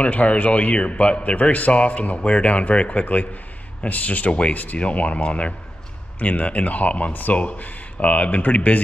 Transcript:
Winter tires all year, but they're very soft and they'll wear down very quickly. It's just a waste. You don't want them on there in the hot months. So I've been pretty busy.